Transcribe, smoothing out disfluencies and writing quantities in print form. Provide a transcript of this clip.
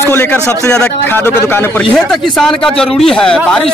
को लेकर सबसे ज्यादा खादों की दुकानों पर यह तो किसान का जरूरी है। बारिश।